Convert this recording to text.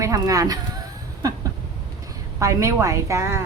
ไม่ทำงาน ไปไม่ไหวจ้า